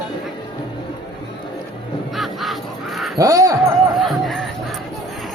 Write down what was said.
ఆ!